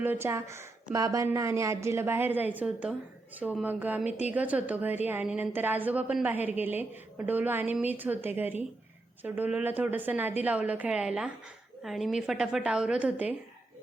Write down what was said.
डोलोच्या बाबांना आणि आजीला बाहेर जायचं होतं. सो मग आम्ही तिघंच होतो घरी आणि नंतर आजोबा पण बाहेर गेले. डोलो आणि मीच होते घरी. सो डोलोला थोडंसं नादी लावलं खेळायला आणि मी फटाफट आवरत होते.